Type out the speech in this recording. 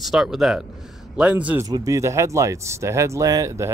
Start with that. Lenses would be the headlights, the headlamp,